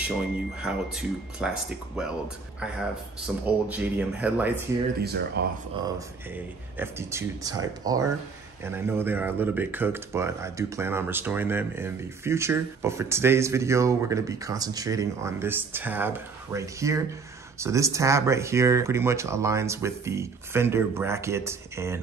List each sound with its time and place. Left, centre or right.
0.7 s speech: centre
5.0 s speech: right
5.9 s speech: centre